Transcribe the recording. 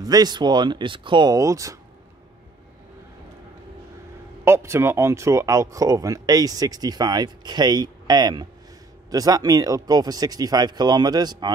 This one is called Optima on Tour Alkoven A65 KM. Does that mean it'll go for 65 kilometers?